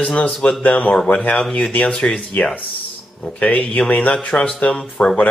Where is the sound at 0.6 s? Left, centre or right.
Left.